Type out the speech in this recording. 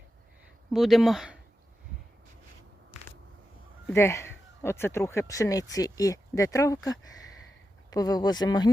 Будемо, де оце трохи пшениці і де травка, повивозимо.